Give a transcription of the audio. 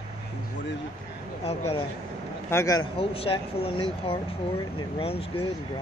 What is it? I've got a whole sack full of new parts for it, and it runs good and drives.